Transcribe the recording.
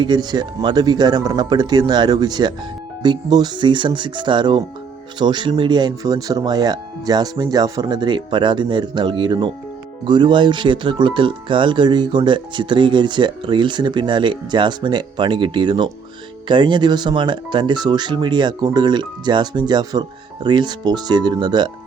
ചിത്രീകരിച്ച് മതവികാരം വ്രണപ്പെടുത്തിയെന്ന് ആരോപിച്ച് big boss season 6 താരവും സോഷ്യൽ മീഡിയ ഇൻഫ്ലുവൻസറുമായ ജാസ്മിൻ ജാഫറിനെതിരെ പരാതി നേരത്തെ നൽകിയിരുന്നു. ഗുരുവായൂർ ക്ഷേത്രക്കുളത്തിൽ കാൽ കഴുകിക്കൊണ്ട് ചിത്രീകരിച്ച റീൽസിന് പിന്നാലെ ജാസ്മിനെ പണി കിട്ടിയിരുന്നു. കഴിഞ്ഞ ദിവസമാണ് തന്റെ social media അക്കൗണ്ടുകളിൽ Jasmine Jafar reels post ചെയ്തിരുന്നത്.